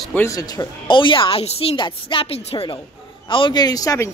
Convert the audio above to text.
Where's the turtle? Oh yeah, I've seen that snapping turtle. I will get a snapping.